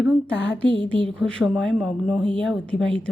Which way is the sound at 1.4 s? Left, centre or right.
Centre.